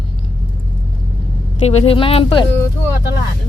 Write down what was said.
ถือไปถือมามันเปิด คือทั่วตลาด